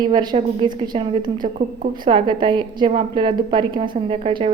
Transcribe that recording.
वर्षा घुगेज किचनमध्ये तुमचं खूप खूप स्वागत आहे. जेव्हा आपल्याला दुपारी किंवा संध्याकाळच्या.